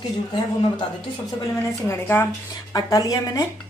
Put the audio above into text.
की जरूरत है वो मैं बता देती हूँ। सबसे पहले मैंने सिंघाड़े का आटा लिया मैंने।